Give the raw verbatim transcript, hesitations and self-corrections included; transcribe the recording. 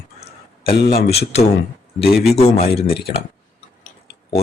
എല്ലാം വിശുദ്ധവും ദൈവികവുമായിരുന്നിരിക്കണം.